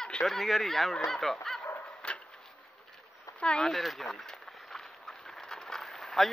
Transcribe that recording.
കയറി, നീ കയറി, ഞാൻ വിട്ടോ. ആ. നാലുപേരെ അടിച്ചാൽ മതി.